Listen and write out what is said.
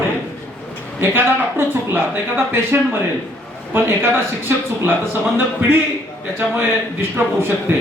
एखादा डॉक्टर चुकला तर एखादा पेशंट मरेल, पण एखादा शिक्षक चुकला तर संबंध पिढी त्याच्यामुळे डिस्टर्ब होऊ शकते.